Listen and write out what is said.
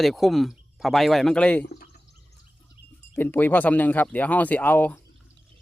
ได้คุ้มผ้าใบไว้มันก็เลย เป็นปุ๋ยพอสำนึงครับ เดี๋ยวเฮาสิเอา